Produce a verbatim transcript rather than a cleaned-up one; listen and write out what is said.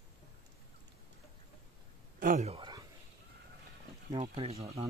Allora, abbiamo preso la